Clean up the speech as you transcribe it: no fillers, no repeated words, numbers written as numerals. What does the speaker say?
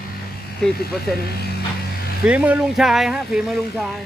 40%ฝีมือลุงชายฮะฝีมือลุงชาย